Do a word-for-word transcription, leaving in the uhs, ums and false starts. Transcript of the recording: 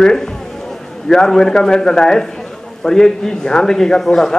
You are welcome at the dais. पर ये चीज़ ध्यान रखिएगा थोड़ा सा।